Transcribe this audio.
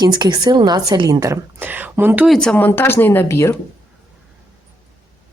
Кінських сил на циліндр. Монтується в монтажний набір.